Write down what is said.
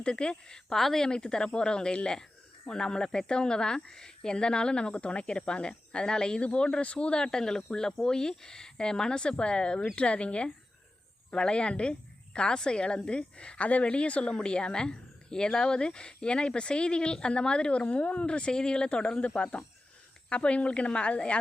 பாதை அமைத்து தரப்போகிறவங்க இல்லை, நம்மளை பெற்றவங்க தான் எந்த நாளும் நமக்கு துணைக்கு இருப்பாங்க. அதனால் இது போன்ற சூதாட்டங்களுக்குள்ளே போய் மனசை விட்டுறாதீங்க. விளையாண்டு காசை இழந்து அதை வெளியே சொல்ல முடியாமல் ஏதாவது, ஏன்னா இப்போ செய்திகள் அந்த மாதிரி ஒரு 3 செய்திகளை தொடர்ந்து பார்த்தோம். அப்போ இவங்களுக்கு நம்ம.